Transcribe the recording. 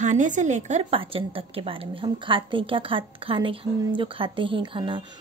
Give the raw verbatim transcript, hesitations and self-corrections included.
खाने से लेकर पाचन तक के बारे में। हम खाते हैं क्या, खा खाने हम जो खाते हैं खाना।